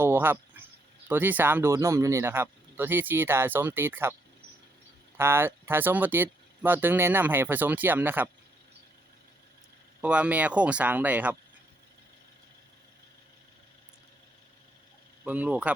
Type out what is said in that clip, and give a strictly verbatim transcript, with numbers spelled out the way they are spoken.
ครับ ตัวที่สามดูดนมอยู่นี่แหละครับ ตัวที่สี่ถ้าสมติดครับ ถ้าถ้าสมบ่ติดบ่ตึงแนะนำให้ผสมเทียมนะครับ เพราะว่าแม่โครงสร้างได้ครับ เบิ่งลูกครับ